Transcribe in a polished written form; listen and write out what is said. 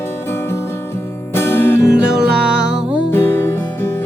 Lao lao.